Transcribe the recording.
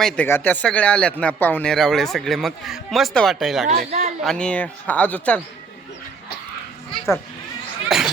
माहिती आहे का, त्या सगळ्या आल्यात ना पाहुणे रावळे सगळे, मग मस्त वाटायला लागले. आणि अजून चल चल.